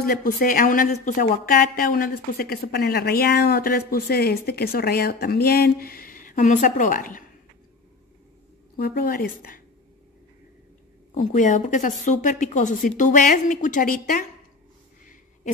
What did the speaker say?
A unas les puse aguacate, a unas les puse queso panela rallado, a otras les puse este queso rallado también. Vamos a probarla. Voy a probar esta. Con cuidado porque está súper picoso. Si tú ves mi cucharita,